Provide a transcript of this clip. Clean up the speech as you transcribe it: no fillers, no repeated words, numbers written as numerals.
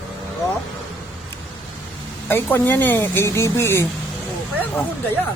Oh. Ay, kwan yan eh. ADB eh. Oh, kaya nga Honda yan.